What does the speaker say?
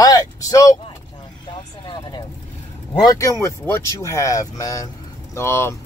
All right, so working with what you have, man.